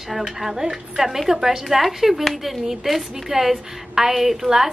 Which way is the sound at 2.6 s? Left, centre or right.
Centre.